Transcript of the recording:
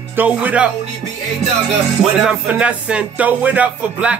Throw it up. Only be a thugger when I'm finessing. Throw it up for black.